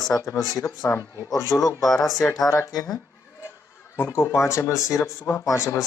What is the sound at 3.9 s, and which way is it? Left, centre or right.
Speech, left.